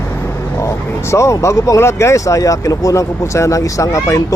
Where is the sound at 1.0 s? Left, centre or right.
Left.